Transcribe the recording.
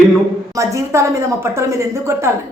మా జీవితాల మీద, మా పట్టల మీద ఎందుకు కొట్టాలి?